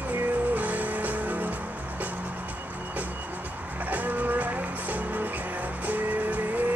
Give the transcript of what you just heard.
You will and ransom captive.